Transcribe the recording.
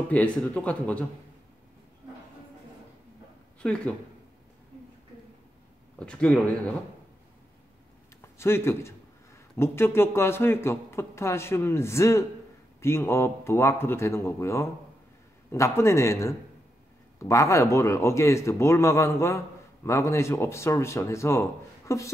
S도 똑같은 거죠? 소유격. 아, 주격이라고 그랬냐 내가? 소유격이죠. 목적격과 소유격, potassium's being a block도 되는 거고요. 나쁜 애네 얘는. 막아요. 뭐를? against 뭘 막아하는 거야? magnesium absorption 해서 흡수.